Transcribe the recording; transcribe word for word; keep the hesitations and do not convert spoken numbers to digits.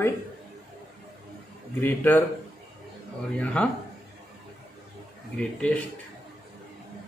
Greater और यहाँ greatest.